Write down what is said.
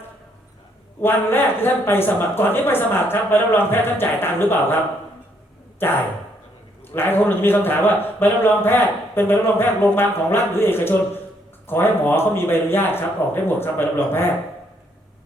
วันแรกที่ท่านไปสมัครก่อนที่ไปสมัครครับใบรับรองแพทย์ท่านจ่ายตังค์หรือเปล่าครับ จ่าย หลายคนอาจจะมีคำถามว่าใบรับรองแพทย์เป็นใบรับรองแพทย์โรงพยาบาลของรัฐหรือเอกชน ขอให้หมอเขามีใบอนุญาตครับออกได้หมดครับใบรับรองแพทย์